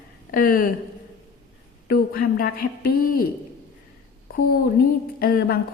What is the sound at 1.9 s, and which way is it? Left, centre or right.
A woman's voice, left.